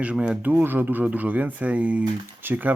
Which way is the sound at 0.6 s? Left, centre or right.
Right.